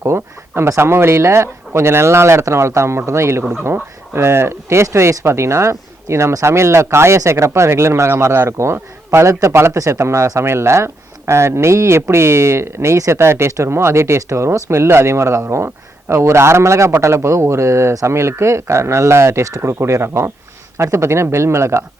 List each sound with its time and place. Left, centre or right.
0.0 s speech: right